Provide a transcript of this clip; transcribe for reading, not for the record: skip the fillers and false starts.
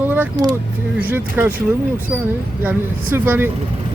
Olarak mı ücret karşılığı mı yoksa hani yani sırf hani.